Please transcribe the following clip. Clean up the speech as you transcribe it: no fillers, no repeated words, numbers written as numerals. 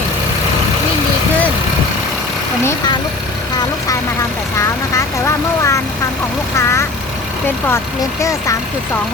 วิ่งดีขึ้น วันนี้พาลูกชายมาทำแต่เช้านะคะ แต่ว่าเมื่อวานคันของลูกค้าเป็น Ford Ranger 3.2